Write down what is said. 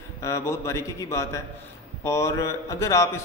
बहुत बारीकी की बात है। और अगर आप इस